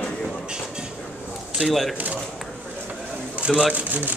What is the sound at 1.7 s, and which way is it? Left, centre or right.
Speech, centre.